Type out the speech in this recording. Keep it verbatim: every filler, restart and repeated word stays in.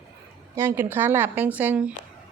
ย่างจนขาลาแป้งแซง